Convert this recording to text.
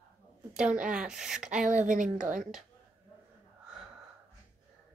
Don't ask. I live in England.